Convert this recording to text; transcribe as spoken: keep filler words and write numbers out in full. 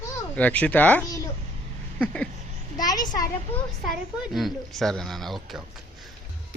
రక్షిత. నీళ్ళు డాడీ, సరుపు సరుపు. ఉమ్, సరే నాన్న, ఓకే ఓకే.